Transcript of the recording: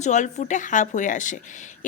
জল ফুটে হাফ হয়ে আসে।